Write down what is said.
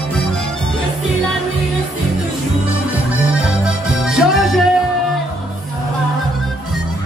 Rester la nuit, rester toujours. Changez.